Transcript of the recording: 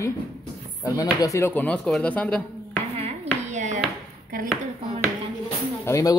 Al menos yo así lo conozco, ¿verdad, Sandra? Ajá, y a Carlitos como le encanta. A mí me gusta.